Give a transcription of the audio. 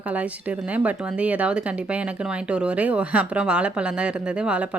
கலாய்ச்சிட்டு இருந்தேன். பட் வந்து ஏதாவது கண்டிப்பாக எனக்குன்னு வாங்கிட்டு வருவார். அப்புறம் வாழைப்பழம் தான் இருந்தது. வாழைப்பழம்.